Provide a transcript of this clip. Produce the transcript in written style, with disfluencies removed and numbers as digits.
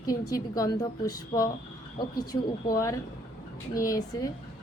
কিঞ্চিত গন্ধ পুষ্প ও কিছু উপহার নিয়ে এসে।